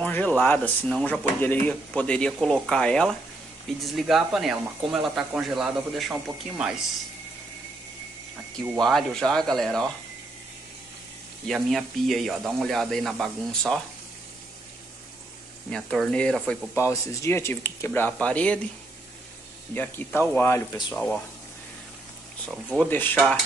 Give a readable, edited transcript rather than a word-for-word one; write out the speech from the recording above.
Congelada, senão já poderia colocar ela e desligar a panela. Mas como ela tá congelada, eu vou deixar um pouquinho mais. Aqui o alho já, galera, ó. E a minha pia aí, ó. Dá uma olhada aí na bagunça, ó. Minha torneira foi pro pau esses dias, tive que quebrar a parede. E aqui tá o alho, pessoal, ó. Só vou deixar.